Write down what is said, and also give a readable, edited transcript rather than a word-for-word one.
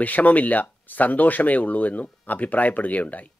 വിഷമമില്ല, സന്തോഷമേ ഉള്ളൂ എന്നും അഭിപ്രായപ്പെടുകയുണ്ടായി.